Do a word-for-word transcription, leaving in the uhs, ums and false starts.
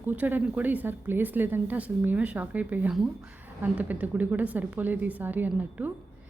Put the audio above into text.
కూర్చోడానికి కూడా ఈసారి ప్లేస్ లేదంటే అసలు మేమే షాక్ అయిపోయాము. అంత పెద్ద గుడి కూడా సరిపోలేదు ఈసారి అన్నట్టు.